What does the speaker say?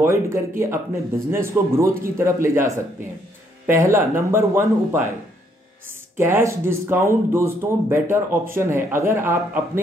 Avoid करके अपने business को ग्रोथ की तरफ ले जा सकते हैं। पहला नंबर 1 उपाय, कैश डिस्काउंट दोस्तों बेटर ऑप्शन है। अगर आप अपने